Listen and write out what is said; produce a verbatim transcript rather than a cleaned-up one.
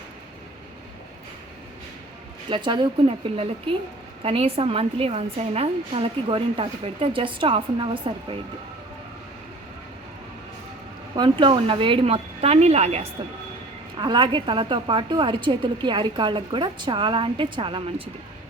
ఇట్లా చదువుకునే పిల్లలకి కనీసం మంత్లీ వన్స్ అయినా తలకి గోరింటాకు పెడితే just half an hour సరిపోయిద్ది. ఒంట్లో ఉన్న వేడి మొత్తాన్ని లాగేస్తుంది. అలాగే తలతో పాటు అరిచేతులకి, అరికాళ్ళకి కూడా చాలా అంటే చాలా మంచిది.